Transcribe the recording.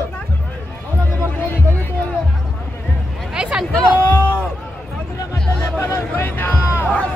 ಏ ಸಂತು.